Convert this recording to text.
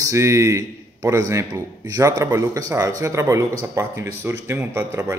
Você, por exemplo, já trabalhou com essa área, você já trabalhou com essa parte de inversores, tem vontade de trabalhar?